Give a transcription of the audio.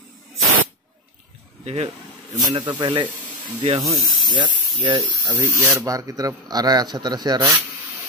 देखिए मैंने तो पहले दिया हूँ यार, ये अभी यार बाहर की तरफ आ रहा है, अच्छा तरह से आ रहा है।